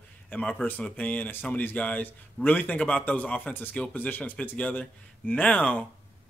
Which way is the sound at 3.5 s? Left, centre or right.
Left.